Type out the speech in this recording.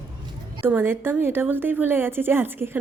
তোমাদের তো আমি এটা বলতেই ভুলে গেছি যে আজকে এখানে।